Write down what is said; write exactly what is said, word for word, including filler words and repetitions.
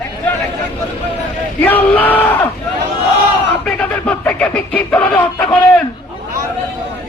ইয়া আল্লাহ, আপনি তাদের প্রত্যেককে বিক্ষিপ্তভাবে হত্যা করেন।